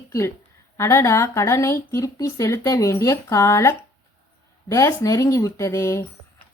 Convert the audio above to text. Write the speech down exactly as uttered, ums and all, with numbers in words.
அடடா, கடனை திருப்பி செலுத்த வேண்டிய கால டேஸ் நெருங்கிவிட்டதே.